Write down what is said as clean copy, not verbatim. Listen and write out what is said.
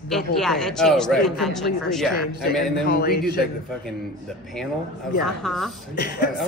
It changed the convention for sure. Changed I mean, and then we do like the fucking panel. I was like, I